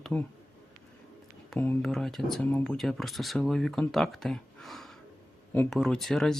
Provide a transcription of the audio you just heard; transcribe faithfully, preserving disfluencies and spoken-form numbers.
Ту поубирати. Це, мабуть, я просто силові контакти уберу ці.